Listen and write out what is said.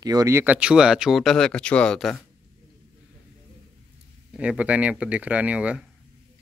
और ये कछुआ है, छोटा सा कछुआ होता है, ये पता नहीं आपको दिख रहा नहीं होगा।